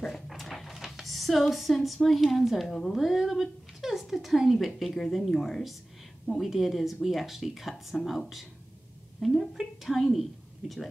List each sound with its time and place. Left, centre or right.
0.0 s a sound: centre
2.0 s speech: centre
3.0 s speech: centre
9.2 s speech: centre